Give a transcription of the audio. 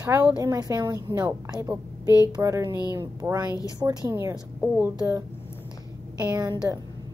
Child in my family? No. I have a big brother named Brian. He's 14 years old, and